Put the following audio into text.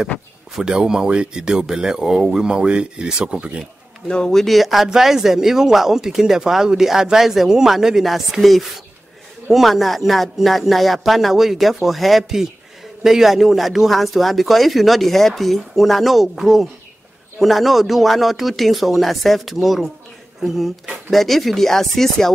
For their woman wey e dey belle or woman wey e dey suckle pikin? No, we dey advise dem, even our own pikin dem for house, we dey advise dem, woman no be na slave. Woman na your partner wey you get for help yi. Make you and yi wuna do hands to hand, because if you no dey help yi, wuna no go grow. Wuna no go do one or two things for wuna sef tomorrow. But if you dey assist your